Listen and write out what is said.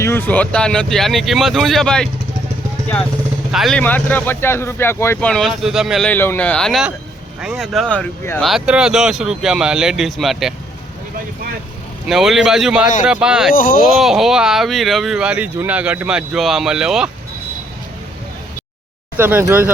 Use હોતા નથી. આની કિંમત શું છે ભાઈ? ખાલી માત્ર 50 રૂપિયા. કોઈ પણ વસ્તુ તમે લઈ લો ને આના? અહીંયા 10 રૂપિયા. માત્ર 10 રૂપિયામાં લેડીઝ માટે ને ઓલી બાજુ માત્ર 5. ઓહો, આવી રવિવારી જુનાગઢમાં જ જોવા મળે હો. તમે જોઈ.